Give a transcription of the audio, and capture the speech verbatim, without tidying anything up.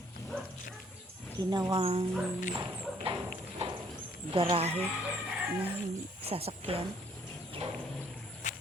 Ginawang garahe ng sasakyan.